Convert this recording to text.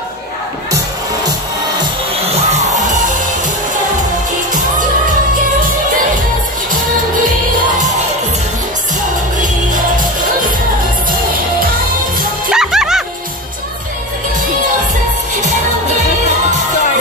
Sorry.